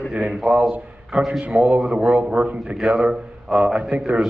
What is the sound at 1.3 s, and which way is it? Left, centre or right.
Speech, right.